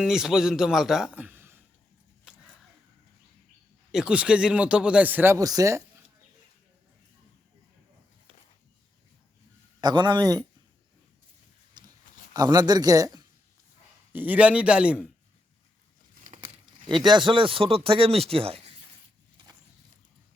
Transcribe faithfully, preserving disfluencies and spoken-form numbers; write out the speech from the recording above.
নিচ পর্যন্ত মালটা একুশ কেজির মতো বোধহয় সেরা পড়ছে। এখন আমি আপনাদেরকে ইরানি ডালিম, এটা আসলে ছোটোর থেকে মিষ্টি হয়।